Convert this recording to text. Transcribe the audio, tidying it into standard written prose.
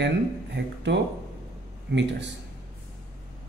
10 hectometers.